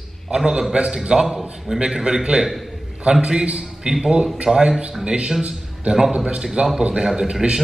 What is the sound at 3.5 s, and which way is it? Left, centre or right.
A man's voice, right.